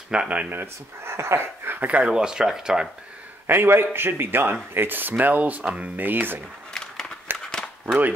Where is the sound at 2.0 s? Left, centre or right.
Centre.